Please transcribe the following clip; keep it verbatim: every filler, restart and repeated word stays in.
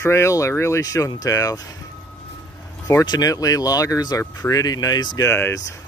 Trail I really shouldn't have. Fortunately, loggers are pretty nice guys.